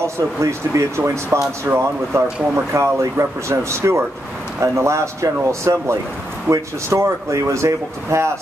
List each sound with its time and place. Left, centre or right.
0.0 s speech: right